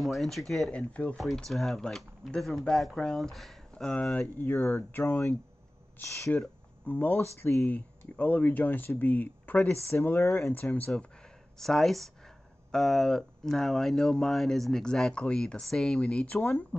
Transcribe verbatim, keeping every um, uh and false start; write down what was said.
More intricate, and feel free to have like different backgrounds. Uh, your drawing should mostly, all of your drawings should be pretty similar in terms of size. Uh, now I know mine isn't exactly the same in each one,